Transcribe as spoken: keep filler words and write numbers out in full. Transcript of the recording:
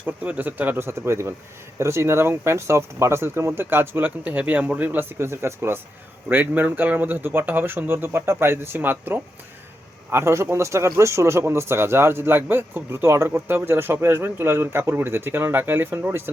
করতে হবে, ড্রেসের টাকা ড্রেস হাতে পেয়ে দিবেন। এটা হচ্ছে ইনার এবং pant, soft butter সিল্কের মধ্যে। কাজগুলো কিন্তু heavy embroidery plus সিকোয়েন্সের কাজ করা আছে। রেড মেরুন কালারের মধ্যে দুপাট্টা হবে, সুন্দর দুপাট্টা। প্রাইস দিচ্ছি মাত্র আঠারোশো পঞ্চাশ টাকা ড্রেস, ষোলোশো পঞ্চাশ টাকা। যার যদি লাগবে খুব দ্রুত অর্ডার করতে হবে। যারা শপে আসবেন, চলে আসবেন কাপড় বিডিতে। ঠিকানা ঢাকা এলিফেন্ট রোড।